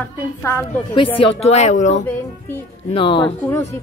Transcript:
In saldo che Questi 8 euro? 8, 20, No. Qualcuno sì.